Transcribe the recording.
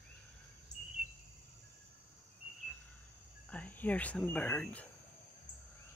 I hear some birds.